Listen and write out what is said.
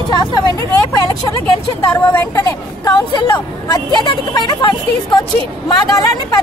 చేస్తామండి. రేపు ఎలక్షన్లు గెలిచిన తర్వాత వెంటనే కౌన్సిల్లో అత్యధికమైన ఫండ్స్ తీసుకొచ్చి మా గళాన్ని.